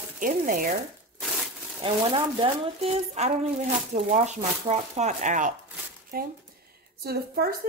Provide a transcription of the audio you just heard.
In there. And when I'm done with this, I don't even have to wash my crock pot out. Okay. So the first